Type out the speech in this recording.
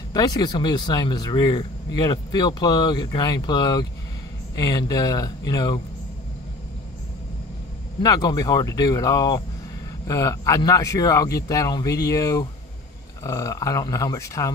Basically, it's going to be the same as the rear. You got a fill plug, a drain plug, and you know, not going to be hard to do at all. I'm not sure I'll get that on video. I don't know how much time.